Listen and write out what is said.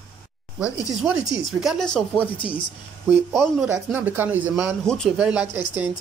Well, it is what it is. Regardless of what it is, we all know that Nnamdi Kanu is a man who, to a very large extent,